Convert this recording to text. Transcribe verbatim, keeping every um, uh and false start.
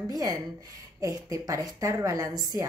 También, este, para estar balanceado.